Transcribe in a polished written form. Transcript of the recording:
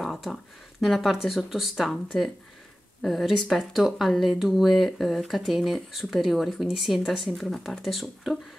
Nella parte sottostante rispetto alle due catene superiori, quindi si entra sempre una parte sotto.